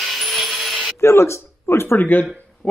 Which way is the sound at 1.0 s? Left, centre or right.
Left.